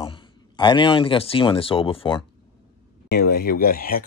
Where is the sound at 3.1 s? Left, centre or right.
Left.